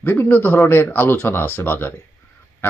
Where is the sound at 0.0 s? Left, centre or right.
Left.